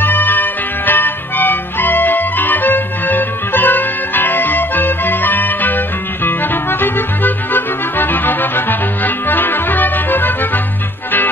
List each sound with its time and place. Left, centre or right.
0.0 s music: left